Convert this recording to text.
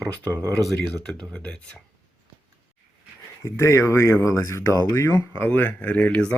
Просто розрізати доведеться. Ідея виявилась вдалою, але реалізація.